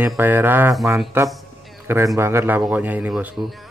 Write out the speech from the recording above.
Paera mantap, keren banget lah pokoknya ini bosku.